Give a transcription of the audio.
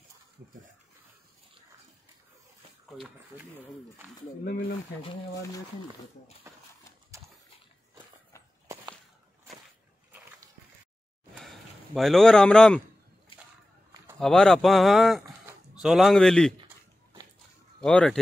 चिलम मिलम फेंकने के बाद में नहीं। भाई लोग राम राम। अबार आपा हाँ सोलांग वैली और।